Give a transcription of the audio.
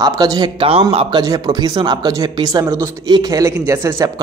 आपका जो है काम, आपका जो है प्रोफेशन, आपका जो है पेशा मेरे दोस्त एक है, लेकिन जैसे जैसे आप